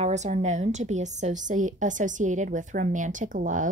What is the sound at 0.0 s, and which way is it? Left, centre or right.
A woman's voice, right.